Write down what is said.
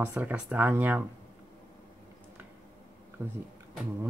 Nostra castagna, così.